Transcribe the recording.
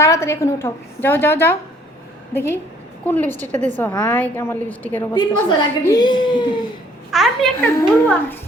তাড়াতাড়ি এখন উঠাও, যাও যাও যাও। দেখি কোন লিপস্টিকটা দিছো। হাই, আমার লিপস্টিকের অবস্থা। 3 বছর আগে। আমি একটা গরুয়া।